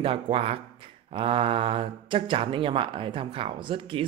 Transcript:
Là quá chắc chắn anh em ạ. Hãy tham khảo rất kỹ.